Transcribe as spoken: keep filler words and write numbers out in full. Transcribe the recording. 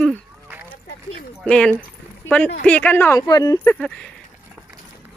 แมนเพิ่นพี่กับน้องเพิ่น